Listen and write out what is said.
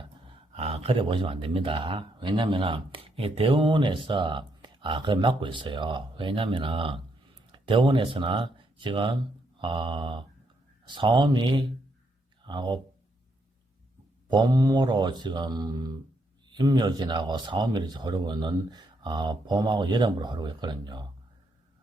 그래 보시면 안 됩니다. 왜냐면은, 이 대운에서, 그걸 막고 있어요. 왜냐면은, 대운에서는 지금, 사오미 하고 봄으로 지금 인묘진하고 사오미를 흐르고 있는, 봄하고 여름으로 흐르고 있거든요.